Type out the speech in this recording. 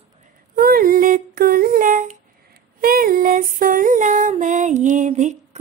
உள்ளுக்குள்ள வெல்ல சொல்லாம ஏன்.